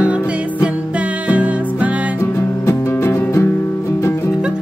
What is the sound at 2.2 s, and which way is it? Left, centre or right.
Music, left.